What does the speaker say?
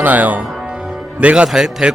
않아요. 내가 될.